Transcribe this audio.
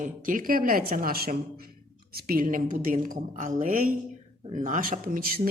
Тільки являється нашим спільним будинком, але й наша помічниця.